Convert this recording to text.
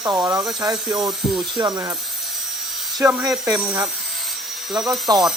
ต่อเราก็ใช้ CO2 เชื่อมนะครับ เชื่อมให้เต็มครับ แล้วก็สอด